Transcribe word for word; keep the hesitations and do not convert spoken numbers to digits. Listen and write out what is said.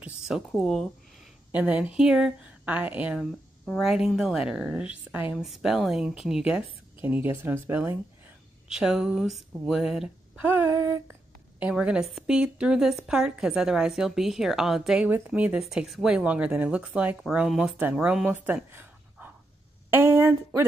Just so cool. And then here I am writing the letters. I am spelling, can you guess? Can you guess what I'm spelling? Chosewood Park. And we're gonna speed through this part because otherwise you'll be here all day with me. This takes way longer than it looks like. We're almost done. We're almost done. And we're